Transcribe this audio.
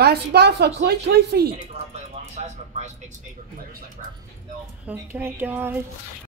Basketball for quick, quick feet. And if you want to play alongside some of Prize Picks' favorite players like rapper Meek Mill. Okay, guys.